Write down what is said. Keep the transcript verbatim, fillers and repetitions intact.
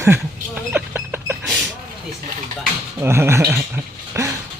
Tis matibay.